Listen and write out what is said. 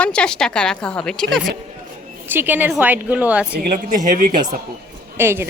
50 টাকা রাখা হবে, ঠিক আছে। চিকেনের হোয়াইটগুলো আছে, এগুলো কিন্তু হেভি কাজ আপু। এই যে।